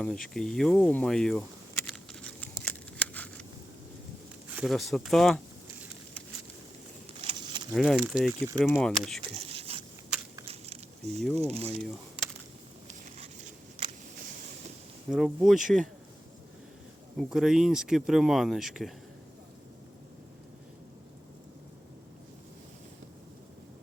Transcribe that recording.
Ё-моё. Красота. Гляньте, які приманочки. Ё-моё. Робочі українські приманочки.